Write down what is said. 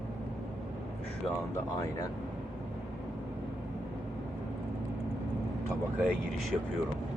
Şu anda aynen tabakaya giriş yapıyorum.